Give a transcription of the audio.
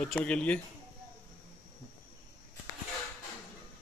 बच्चों के लिए।